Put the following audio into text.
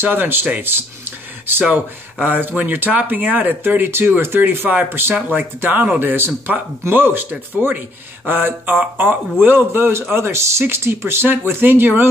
Southern states. So when you're topping out at 32 or 35% like the Donald is, and most at 40, will those other 60% within your own